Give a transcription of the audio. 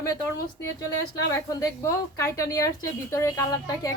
আমি তরমুজ নিয়ে চলে আসলাম, এখন দেখবো কাইটা নিয়ে আসছে, ভিতরে কালারটা কি।